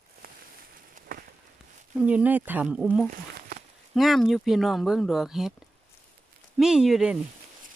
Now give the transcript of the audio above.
มันอยู่ในถ้ำอุโมงค์ งามอยู่พี่น้อง เบิ่งดอกเห็ด มีอยู่เด้นี่